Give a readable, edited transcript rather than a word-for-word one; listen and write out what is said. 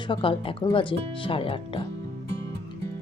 সকাল এখন বাজে 8:30।